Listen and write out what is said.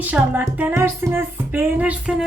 İnşallah denersiniz, beğenirsiniz.